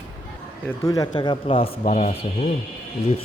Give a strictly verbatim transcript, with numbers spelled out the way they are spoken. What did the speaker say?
এটা দুই লাখ টাকা প্লাস ভাড়া আছে। হ্যাঁ, লিফট।